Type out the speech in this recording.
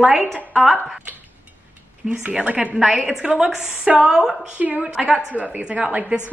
Light up. Can you see it? Like at night, it's gonna look so cute. I got two of these. I got like this